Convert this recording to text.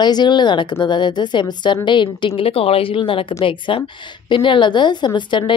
കോളേജുകളിൽ നടക്കുന്നത്, അതായത് സെമസ്റ്ററിന്റെ എൻഡിങ്ങിൽ കോളേജുകളിൽ നടക്കുന്ന എക്സാം. പിന്നെ ഉള്ളത് സെമസ്റ്ററിന്റെ.